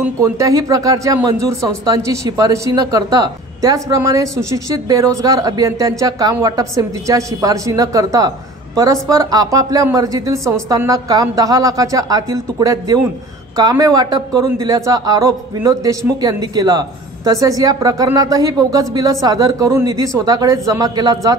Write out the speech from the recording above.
कोणत्याही प्रकारच्या मंजूर संस्थांची शिफारशी न करता, त्याचप्रमाणे सुशिक्षित बेरोजगार अभियंत्यांच्या काम वाटप समितीच्या शिफारशी न करता परस्पर आपापल्या मर्जीतील संस्थांना काम 10 लाखाच्या आतील तुकड्यात देऊन कामे वाटप करून दिल्याचा आरोप विनोद देशमुख यांनी केला. तसेच या प्रकरणातही बोगस बिलं सादर करून निधी स्वतःकडे जमा केला जात.